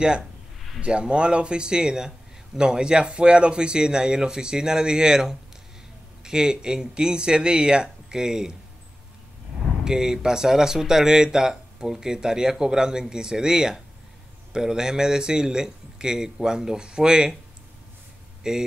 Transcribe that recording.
Ella llamó a la oficina, no, ella fue a la oficina y en la oficina le dijeron que en 15 días que pasara su tarjeta porque estaría cobrando en 15 días. Pero déjeme decirle que cuando fue,